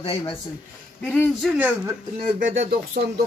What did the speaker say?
Dəyməsin. Birinci növbədə 99.